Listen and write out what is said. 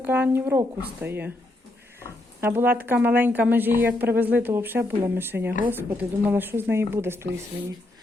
Така ні в року стає. А була така маленька, ми ж її як привезли, то взагалі була мишеня. Господи, думала, що з неї буде, з тої свині.